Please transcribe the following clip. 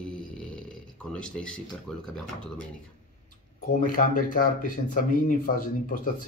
E con noi stessi per quello che abbiamo fatto domenica. Come cambia il Carpi senza Mini in fase di impostazione?